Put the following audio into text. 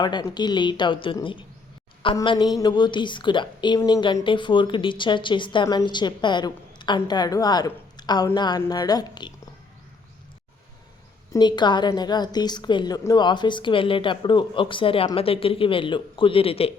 రావడానికి లేట్ అవుతుంది. అమ్మని నువ్వు తీసుకురా, ఈవినింగ్ అంటే 4కి డిశ్చార్జ్ చేస్తామని చెప్పారు అంటాడు ఆరు. అవునా అన్నాడు అక్కి. నీ కార్ అనగా తీసుకువెళ్ళు, నువ్వు ఆఫీస్కి వెళ్ళేటప్పుడు ఒకసారి అమ్మ దగ్గరికి వెళ్ళు కుదిరితే.